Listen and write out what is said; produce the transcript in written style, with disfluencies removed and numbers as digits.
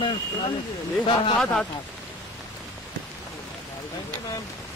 हाथ हाथ।